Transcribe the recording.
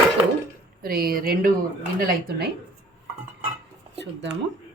2 గిన్నెలు అవుతున్నాయి, చూద్దాము.